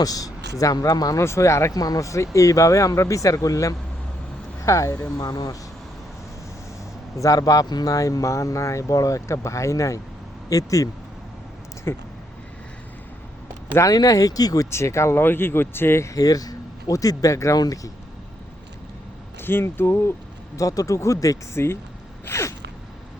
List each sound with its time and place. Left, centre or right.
0.0 s speech: left
1.2 s speech: left
1.7 s speech: left
5.1 s speech: left
7.2 s speech: left
11.9 s speech: left
13.8 s speech: left
14.7 s speech: left
16.1 s speech: left
19.4 s speech: left
20.6 s speech: left
22.3 s gasp: left